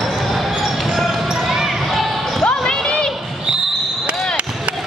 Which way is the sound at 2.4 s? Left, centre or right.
Centre.